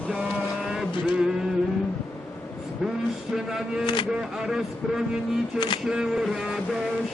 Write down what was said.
Dobry. Spójrzcie na Niego, a rozpromienicie się radością.